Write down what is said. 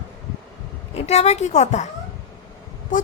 এটা আবার কি কথা?